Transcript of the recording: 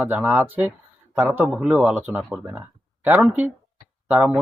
জানা আছে, তারা তো ভুলেও আলোচনা করবে না। কারণ কি? তারা।